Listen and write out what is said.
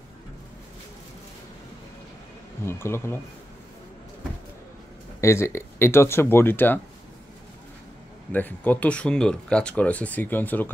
খোলো খোলো। এই যে এটা হচ্ছে বডিটা, দেখেন কত সুন্দর কাজ করা হয়েছে, সিকোয়েন্সেরও।